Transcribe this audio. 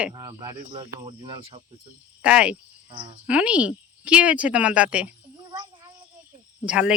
হ্যাঁ, বাড়িরগুলো একদম অরিজিনাল সব কিছু। তাই? হ্যাঁ। মনি, কি হয়েছে তোমার দাঁতে? ঝাল।